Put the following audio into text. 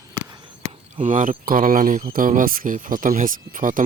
আমার করলা নিয়ে কথা বলবো আজকে। প্রথম।